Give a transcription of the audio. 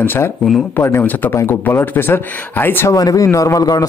अनुसार हुनुपर्ने हुन्छ। तपाईँको blood pressure high छ भने पनि नर्मल गर्न।